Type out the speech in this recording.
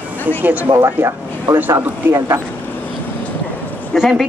Siis Hezbollahia ole saatu tieltä. Ja sen.